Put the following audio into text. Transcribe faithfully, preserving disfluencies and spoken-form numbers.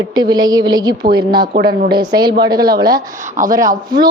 விட்டு விலகி விலகி போயிருந்தா கூட நம்முடைய செயல்பாடுகள் அவளை அவரை அவ்வளோ.